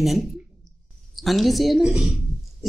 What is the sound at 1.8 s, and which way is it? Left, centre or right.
Speech, centre.